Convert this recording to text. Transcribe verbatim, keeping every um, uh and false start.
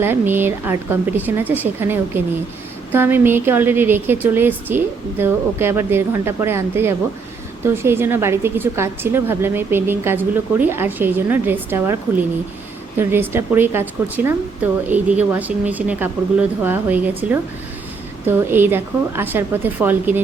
মেয়ের art competition আছে, সেখানে ওকে নিয়ে। তো আমি মেয়েকে অলরেডি রেখে চলে এসেছি, তো ওকে আবার দেড় ঘন্টা পরে আনতে যাব। তো সেই জন্য বাড়িতে কিছু কাজ ছিল, ভাবলাম এই পেন্ডিং কাজগুলো করি, আর সেই জন্য ড্রেসটা আবার খুলিনি। তো ড্রেসটা পরেই কাজ করছিলাম। তো এইদিকে ওয়াশিং মেশিনে কাপড়গুলো ধোয়া হয়ে গেছিলো। তো এই দেখো, আসার পথে ফল কিনে।